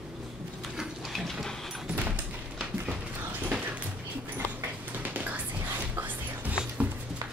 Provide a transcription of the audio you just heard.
Oh, hey, go say hi, go say hello.